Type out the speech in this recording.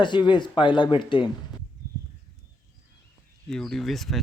अशी वेस पाहायला भेटते. एवढी वेस पाहायला.